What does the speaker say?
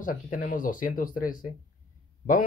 Aquí tenemos 213. Vamos.